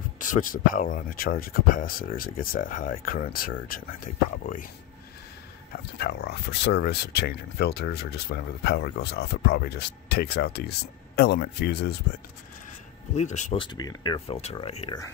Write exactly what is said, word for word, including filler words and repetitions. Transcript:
Switch the power on to charge the capacitors, it gets that high current surge, and they probably have to power off for service or changing filters, or just whenever the power goes off, it probably just takes out these element fuses. But I believe there's supposed to be an air filter right here.